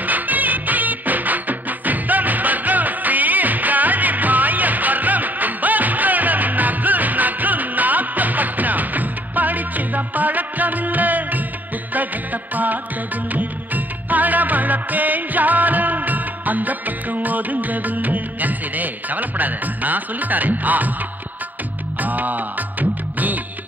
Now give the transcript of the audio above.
சிதம்பரம் சீர்காழி மாயவரம் கும்பகோணம் நகு நகு நாகப்பட்டினம். படிச்சுதான் பழக்கமில்லை, புத்தகத்தை பார்த்ததில்லை, அடமழை பேஞ்சாலும் அந்த பக்கம் ஒதுங்கவில்லை. டேய் கவலைப்படாத, நான் சொல்லித்தாரேன். ஆ ஆ இ.